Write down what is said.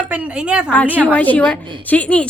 เป็นไอเนี่ยสามเหลี่ยม ชี้ไว้ชี้ไว้ชี้นี่